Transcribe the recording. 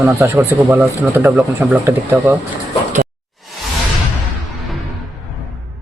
আশা করছি খুব ভালো আছো। নতুন ব্লগটা দেখতে থাকো।